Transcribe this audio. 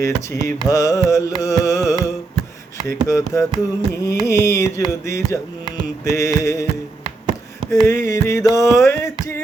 ভালো, সে কথা তুমি যদি জানতে। এই হৃদয়।